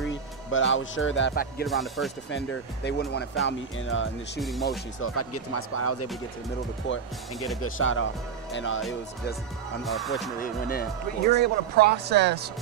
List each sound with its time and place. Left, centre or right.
0.1 s speech: left
1.7 s speech: centre
2.3 s speech: left
4.4 s speech: centre
4.6 s speech: left
7.7 s speech: left
9.8 s speech: centre
10.4 s speech: left
11.3 s speech: right